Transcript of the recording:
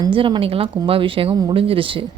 5:30 மணிக்கெல்லாம் கும்பாபிஷேகம் முடிஞ்சிருச்சு.